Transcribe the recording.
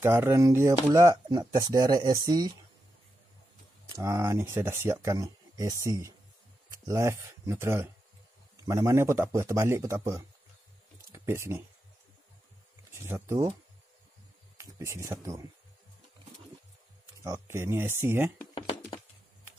Current dia pula nak test direct AC. Ha, ni saya dah siapkan ni. AC. Live, neutral. Mana-mana pun tak apa, terbalik pun tak apa. Kepit sini. Sini satu. Kepit sini satu. Okey, ni AC eh.